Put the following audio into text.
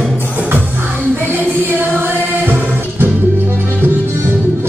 عالبلد يا واد.